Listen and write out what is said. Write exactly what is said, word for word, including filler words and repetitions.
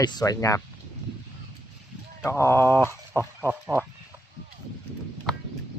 สวยงาม ก็